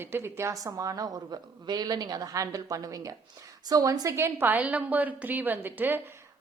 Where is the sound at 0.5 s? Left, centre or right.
Right.